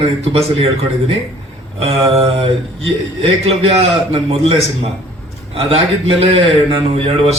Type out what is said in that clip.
ತುಂಬಾ ಸಲ ಹೇಳ್ಕೊಂಡಿದ್ದೀನಿ. ಏಕಲವ್ಯ ನನ್ನ ಮೊದಲನೇ ಸಿನಿಮಾ. ಅದಾಗಿದ್ಮೇಲೆ ನಾನು 2 ವರ್ಷ.